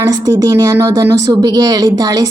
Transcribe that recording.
ಕಾಣಿಸ್ತಿದ್ದೀನಿ ಅನ್ನೋದನ್ನು ಸುಬ್ಬಿಗೆ ಹೇಳಿದ್ದಾಳೆ.